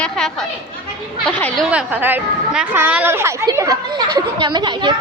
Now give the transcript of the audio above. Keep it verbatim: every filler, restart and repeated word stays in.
นะคะขอ ขอถ่ายรูปแบบขอถ่ายนะคะ เราถ่ายคลิป ยังไม่ถ่ายคลิป.